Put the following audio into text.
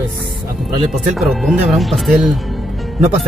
Pues a comprarle pastel, pero ¿dónde habrá un pastel? Una pastelería.